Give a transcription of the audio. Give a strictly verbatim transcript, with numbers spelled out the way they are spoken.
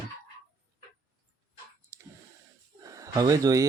હવે જોઈએ.